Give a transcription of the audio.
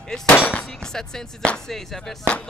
Esse é o SIG 716, é a versão